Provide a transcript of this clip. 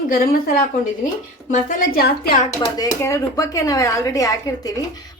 ಗರಂ ಮಸಾಲ ಹಾಕೊಂಡಿದ್ದೀನಿ. ಮಸಾಲೆ ಜಾಸ್ತಿ ಹಾಕ್ಬಾರ್ದು, ಯಾಕೆಂದರೆ ರುಬ್ಬಕ್ಕೆ ನಾವು ಆಲ್ರೆಡಿ ಹಾಕಿರ್ತೀವಿ.